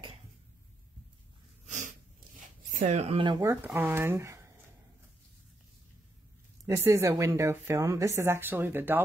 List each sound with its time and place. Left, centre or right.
1.7 s sneeze: right
2.7 s a woman's voice: right; by 4.4 s centre
6.6 s a woman's voice: centre